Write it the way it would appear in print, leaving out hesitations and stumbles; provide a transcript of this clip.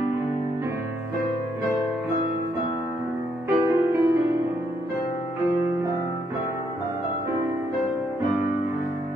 (no speech)